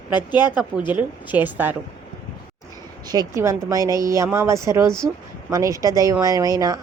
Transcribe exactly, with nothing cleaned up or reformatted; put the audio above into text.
ప్రత్యేక పూజలు చేస్తారు. శక్తివంతమైన ఈ అమావాస్య రోజు మన ఇష్టదైవమైన.